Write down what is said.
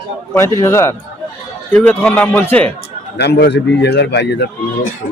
35,000। কেউ এতক্ষণ দাম বলছে? দাম বলেছে 20,000, 22,000, 15, 16।